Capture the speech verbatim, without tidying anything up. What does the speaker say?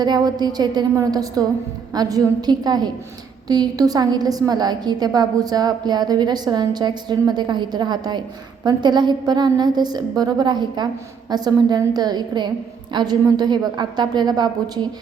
तर यावरती चैतन्य म्हणत असतो, अर्जुन ठीक आहे, ती तू सांगितलंस मला की त्या बाबूचा आपल्या रविराज सरांच्या ॲक्सिडेंटमध्ये काहीतरी हात आहे, पण त्याला इथपर्यंत आणणं ते बरोबर आहे का? असं म्हटल्यानंतर इकडे अर्जुन म्हणतो, हे बघ, आत्ता आपल्याला बाबूची.